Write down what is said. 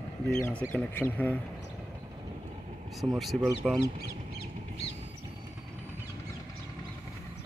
ये यहाँ से कनेक्शन है, सबमर्सिबल पंप।